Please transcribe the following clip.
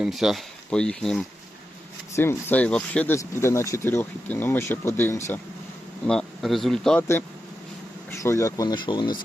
По їхнім цим. Цей взагалі десь буде на 4 йти. Ну, ми ще подивимося на результати, що, як вони, що вони.